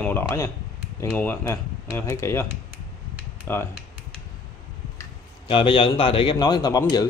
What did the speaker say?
Màu đỏ nha, đèn nguồn á nè, em thấy kỹ không? Rồi. Rồi bây giờ chúng ta để ghép nối, chúng ta bấm giữ.